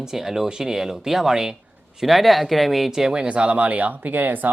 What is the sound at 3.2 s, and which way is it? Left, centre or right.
Speech, right.